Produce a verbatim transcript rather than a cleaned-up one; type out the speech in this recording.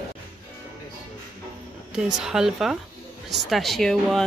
There's halva, pistachio one.